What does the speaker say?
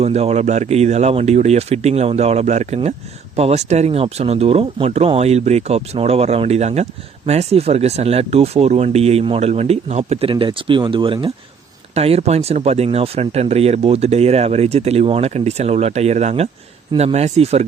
வந்து அவைலபிளாக இருக்குது. இதெல்லாம் வண்டியுடைய ஃபிட்டிங்கில் வந்து அவைலபிளாக இருக்குங்க. Power steering option வந்து வரும் மற்றும் ஆயில் பிரேக் ஆப்ஷனோட வர வண்டி தாங்க. மேசி ஃபர்கசனில் 241 DI model வண்டி, 42 HP வந்து வருங்க. டயர் பாயிண்ட்ஸ்னு பார்த்தீங்கன்னா front and rear both tyre average தெளிவான கண்டிஷனில் உள்ள டயர் தாங்க. இந்த மேசி.